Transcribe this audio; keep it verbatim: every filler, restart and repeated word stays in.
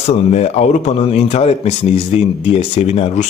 Ve Avrupa'nın intihar etmesini izleyin diye sevinen Rus.